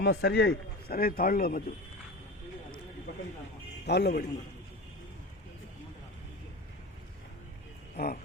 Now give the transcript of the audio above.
అమ్మ సరి అయ్యి సరే, తాళ్ళలో మధ్య తాళ్ళలో పడింది.